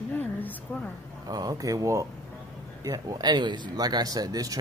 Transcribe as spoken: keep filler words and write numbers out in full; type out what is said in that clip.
Yeah, it was a squirrel. Oh, okay. Well, yeah. Well, anyways, like I said, this.